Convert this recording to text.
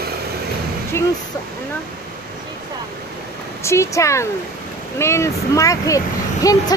Chings, ano? Chichang means market.